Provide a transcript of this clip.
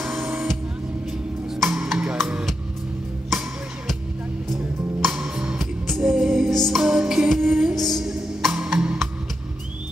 Geil. It tastes like kiss.